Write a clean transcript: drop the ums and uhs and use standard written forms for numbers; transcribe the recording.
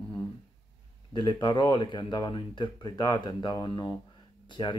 delle parole che andavano interpretate, andavano chiarite.